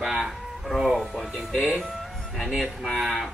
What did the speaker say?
បារបើអញ្ចឹងទេថ្ងៃនេះអាត្មា។